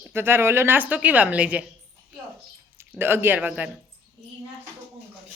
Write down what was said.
તો તારો ઓલો નાસ્તો કેવામ લઈ જાય? કયો? 11 વાગ્યાનો. ઈ નાસ્તો કોણ કરે?